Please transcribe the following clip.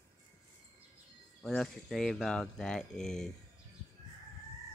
What else to say about that is.